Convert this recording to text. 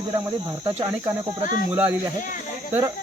शिबिरामध्ये भारताच्या अनेक कानाकोपऱ्यातून मुलं आलेली आहेत. तर.